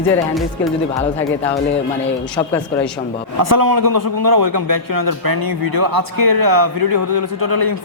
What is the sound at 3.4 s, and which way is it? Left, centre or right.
A man's voice, right.